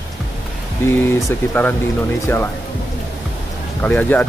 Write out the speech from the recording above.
Di sekitaran di Indonesia lah. Kali aja.